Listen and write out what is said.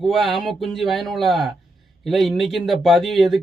ஆமை குஞ்சு வாங்கினோளா இல்லை. இன்னைக்கு இந்த பதிவு எதுக்கு?